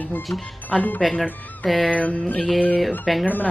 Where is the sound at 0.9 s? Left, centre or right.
Centre.